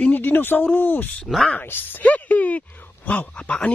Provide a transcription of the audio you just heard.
Ini dinosaurus. Nice. Hehe. Wow, apaan